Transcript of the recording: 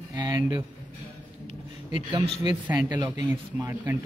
And it comes with center locking smart control.